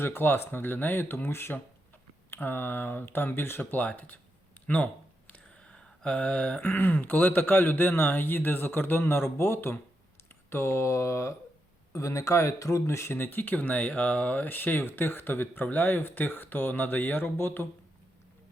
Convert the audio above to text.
Класно для неї, тому що там більше платять. Но коли така людина їде за кордон на роботу, то виникають труднощі не тільки в неї, а ще й в тих, хто відправляє, в тих, хто надає роботу.